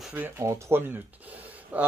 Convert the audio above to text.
Fait en 3 minutes.